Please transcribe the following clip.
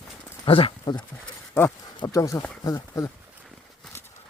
가자, 가자. 아, 앞장서. 가자, 가자.